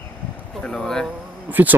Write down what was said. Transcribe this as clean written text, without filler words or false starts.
Hello le. Feet.